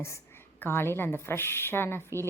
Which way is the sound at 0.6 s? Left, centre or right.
Left.